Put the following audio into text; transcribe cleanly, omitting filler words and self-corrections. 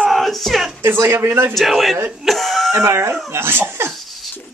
Oh, shit! It's like having a knife in your back, right? Am I right? No.